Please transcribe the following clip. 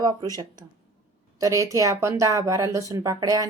वापरू शकता. तर येथे आपण 10-12 लसूण पाकळ्या.